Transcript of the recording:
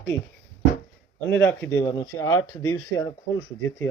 અને રાખી દેવાનું છે. 8 દિવસે આને ખોલશું જેથી.